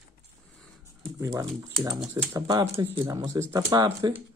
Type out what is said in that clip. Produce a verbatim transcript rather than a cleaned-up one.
Igual giramos esta parte, giramos esta parte.